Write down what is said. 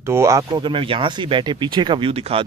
तो आपको अगर मैं यहाँ से ही बैठे पीछे का व्यू दिखा।